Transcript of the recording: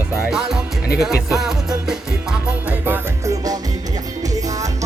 ซ้าย อันนี้คือปิดสุด เปิดไป คือบ่มีเมียมีงาน